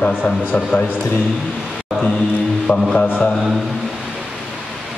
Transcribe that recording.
Pamekasan beserta istri, Bupati Pamekasan.